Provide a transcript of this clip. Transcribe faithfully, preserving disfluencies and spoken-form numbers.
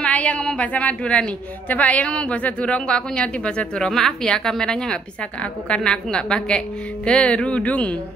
Ayah ngomong bahasa Madura nih. Coba ayah ngomong bahasa Dura, kok aku nyauti bahasa Dura. Maaf ya, kameranya nggak bisa ke aku karena aku nggak pakai kerudung.